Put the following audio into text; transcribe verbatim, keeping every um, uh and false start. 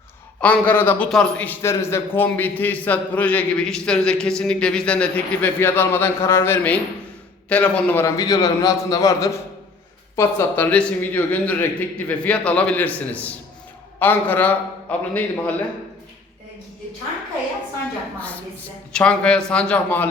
Ankara'da bu tarz işlerinizde kombi, tesisat, proje gibi işlerinize kesinlikle bizden de teklif ve fiyat almadan karar vermeyin. Telefon numaram videolarımın altında vardır. WhatsApp'tan resim, video göndererek teklif ve fiyat alabilirsiniz. Ankara, abla neydi mahalle? Çankaya Sancak Mahallesi. Çankaya Sancak Mahallesi.